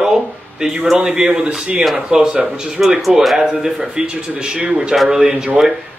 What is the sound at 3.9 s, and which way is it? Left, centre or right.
A man's voice, right.